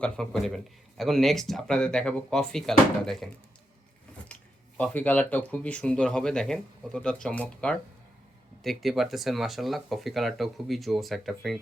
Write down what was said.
Confirm করে নেবেন। এখন নেক্সট আপনাদের দেখাবো কফি কালারটা। দেখেন কফি কালারটাও খুবই সুন্দর হবে, দেখেন কতটা চমৎকার দেখতে পারতেছেন মাশাআল্লাহ। কফি কালারটাও খুবই জোস একটা প্রিন্ট।